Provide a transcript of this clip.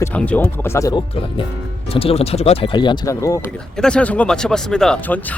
방지용 커버까지 싸제로 들어가 있네요. 전체적으로 전 차주가 잘 관리한 차량으로 보입니다. 해당 차량 점검 마쳐봤습니다. 전